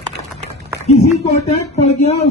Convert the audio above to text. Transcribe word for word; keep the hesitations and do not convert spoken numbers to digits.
किसी को अटैक पड़ गया।